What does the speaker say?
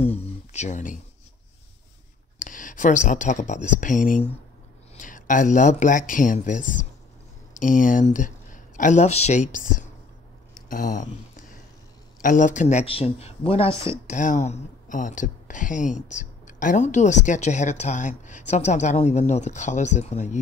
Journey. First, I'll talk about this painting. I love black canvas and I love shapes. I love connection. When I sit down to paint, I don't do a sketch ahead of time. Sometimes I don't even know the colors I'm going to